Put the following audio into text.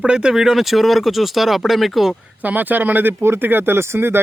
ఎప్పుడైతే వీడియోను చివరి వరకు చూస్తారో అప్పుడే మీకు సమాచారం అనేది పూర్తిగా తెలుస్తుంది.